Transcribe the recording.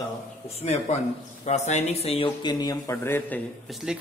उसमें अपन रासायनिक संयोग के नियम पढ़ रहे थे। पिछले।